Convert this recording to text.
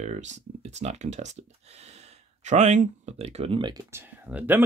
It's not contested. Trying, but they couldn't make it. The